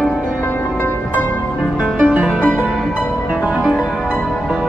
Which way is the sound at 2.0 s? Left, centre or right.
Right.